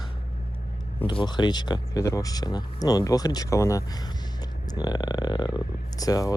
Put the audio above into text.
Двохрічка підрощена. Ну, двохрічка вона ця.